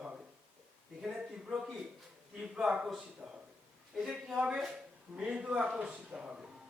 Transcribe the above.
হবে। এখানে তীব্র কি? তীব্র আকর্ষিত হবে। এটা কি হবে? মৃদু আকর্ষিত হবে।